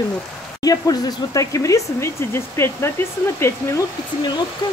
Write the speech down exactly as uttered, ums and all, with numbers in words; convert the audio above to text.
Минут. Я пользуюсь вот таким рисом. Видите, здесь пять написано, пять минут, пятиминутка.